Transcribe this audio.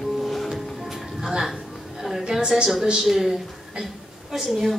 好啦，刚刚三首歌是，哎，20年。